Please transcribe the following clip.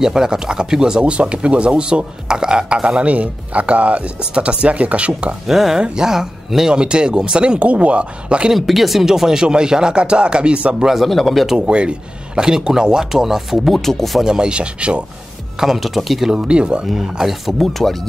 Pale akapigwa za uso, akipigwa za uso aka nani, aka status yake ikashuka. Yeah, Nay wa Mitego, msanii mkubwa, lakini mpigie simu njoo ufanye show Maisha, anakataa kabisa brother. Mimi nakwambia tu ukweli. Lakini kuna watu wanathubutu kufanya Maisha show. Kama mtoto wa kike Lulu Diva alithubutu.